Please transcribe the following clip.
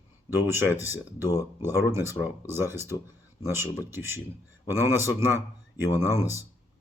Долучайтеся до благородних справ захисту нашої батьківщини. Вона у нас одна, і вона у нас.